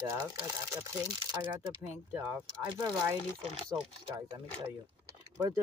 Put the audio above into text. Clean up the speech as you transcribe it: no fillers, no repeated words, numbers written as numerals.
Dove. I got the pink Dove. I variety from Soapstars, let me tell you. But